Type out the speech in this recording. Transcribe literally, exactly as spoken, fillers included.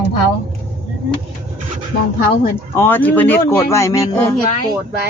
องเผา มองเผาเพิ่น อ๋อที่เพิ่นเฮ็ดโกดไว้แม่นบ่ เออเฮ็ดโกดไว้